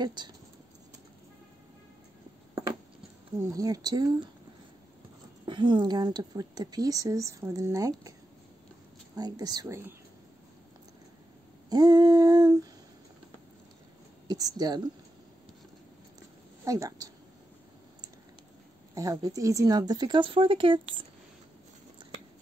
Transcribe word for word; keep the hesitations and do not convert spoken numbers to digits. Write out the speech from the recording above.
It in here too. I'm going to put the pieces for the neck like this way, and it's done like that. I hope it's easy, not difficult for the kids.